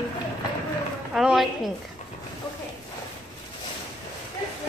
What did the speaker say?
I don't like pink. Okay.